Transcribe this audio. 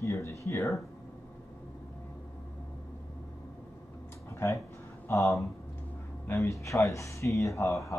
Here to here. Okay. Let me try to see how